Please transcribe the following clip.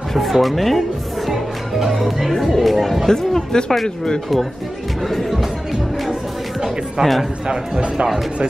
Performance. Cool. This part is really cool. It's not star, star. So